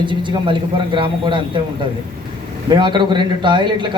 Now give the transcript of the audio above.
ఇంచుమించుగా మలికిపురం గ్రామం కూడా అంతే ఉంటుంది. మేము అక్కడ ఒక 2 టాయిలెట్లు.